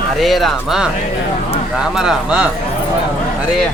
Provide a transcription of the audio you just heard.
Hare Rama Rama Rama Hare.